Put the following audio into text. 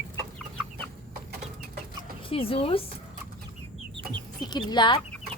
Si Zeus? Si Kidlat?